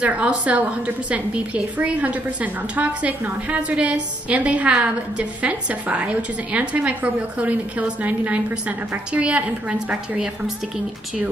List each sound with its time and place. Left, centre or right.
0.0 s a woman's voice: centre